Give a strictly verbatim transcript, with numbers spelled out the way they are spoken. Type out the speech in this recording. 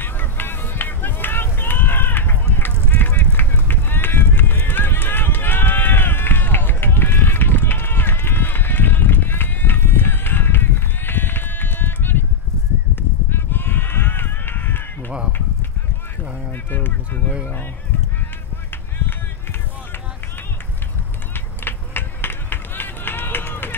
Wow. Guy on third was way off.